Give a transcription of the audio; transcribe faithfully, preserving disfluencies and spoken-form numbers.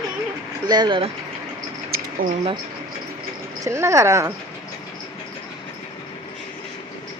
లేదరా ఉందా చిన్నగారా.